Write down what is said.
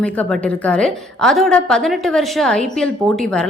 நியமிக்கப்பட்டிருக்காரு. அதோட 18 வருஷ IPL போட்டி.